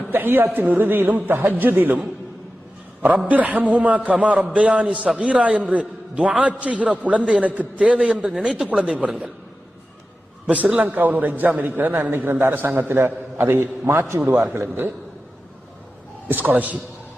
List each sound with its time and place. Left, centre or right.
0.1 s a man's voice: right
3.2 s a man's voice: right
7.8 s a man's voice: centre
10.4 s a man's voice: right
16.3 s a man's voice: right